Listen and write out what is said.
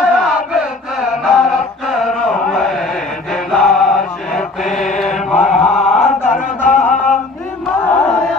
عابد نہ رت رووے لاش تے۔ مراں درداں دی مایا۔